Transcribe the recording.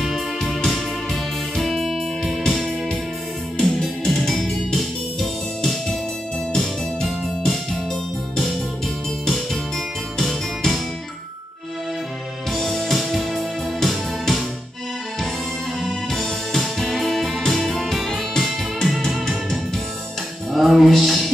당신.